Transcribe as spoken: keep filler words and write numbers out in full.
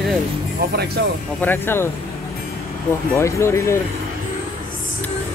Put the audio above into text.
Over axle. Over axle. Wah, boys lur, lur.